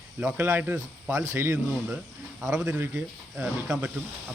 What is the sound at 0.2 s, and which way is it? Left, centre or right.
Speech, right.